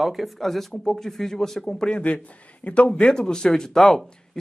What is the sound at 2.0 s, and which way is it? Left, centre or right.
A man's voice, left.